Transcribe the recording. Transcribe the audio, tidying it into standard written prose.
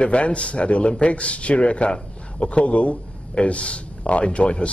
Events at the Olympics, Chierika Ukogu is enjoying her.